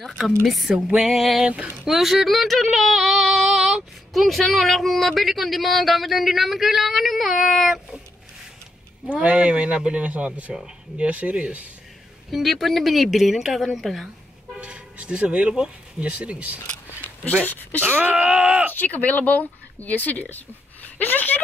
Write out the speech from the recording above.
Kami sa web. We should Mountain Mall! Kung saan wala akong mabili kundi mga gamit na hindi namin kailangan ni Mark. Mark. Ay, may nabili na sapatos ko. Yes, it is. Hindi pa niya binibili. Nagtatanong pa lang. Is this available? Yes, it is. Is this chick available? Yes, it is. Is this chick